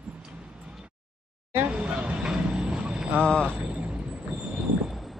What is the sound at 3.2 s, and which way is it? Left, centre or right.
Speech, left.